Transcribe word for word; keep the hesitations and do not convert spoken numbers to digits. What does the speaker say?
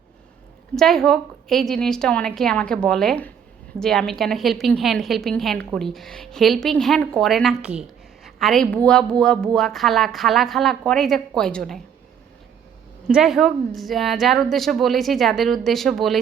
যাই হোক, এই জিনিসটা অনেকেই আমাকে বলে যে আমি কেন helping hand helping hand করি। হেল্পিং হ্যান্ড করে না কে? আর এই বুয়া বুয়া বুয়া খালা খালা খালা করে যে কয়জনে। যাই হোক, যার উদ্দেশ্যে বলেছি, যাদের উদ্দেশ্যে বলেছি।